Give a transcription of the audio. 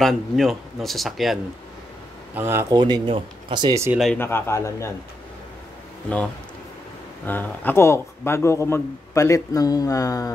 Brand nyo ng sasakyan ang kunin nyo kasi sila yung nakakaalam yan, no? Ako, bago ako magpalit ng